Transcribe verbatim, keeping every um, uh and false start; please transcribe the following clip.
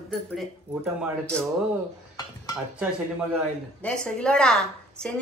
ಬಿಡಿ. ಊಟ ಮಾಡಿದ್ದೆವು. ಅಚ್ಚ ಶನಿ ಮಗ ಇಲ್ಲಿ. లే సగిలోడా. శని.